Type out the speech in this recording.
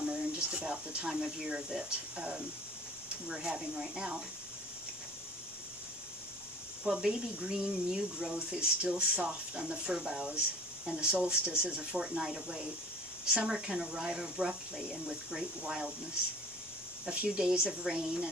And just about the time of year that we're having right now. While baby green new growth is still soft on the fir boughs and the solstice is a fortnight away, summer can arrive abruptly and with great wildness. A few days of rain.